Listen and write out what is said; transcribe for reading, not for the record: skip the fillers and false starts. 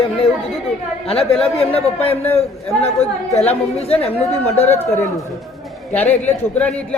એમને એવું કીધું હતું, આના પહેલાં બી એમના પપ્પા એમના કોઈ પહેલાં મમ્મી છે ને, એમનું બી મર્ડર જ કરેલું છે ત્યારે. એટલે છોકરાની એટલે.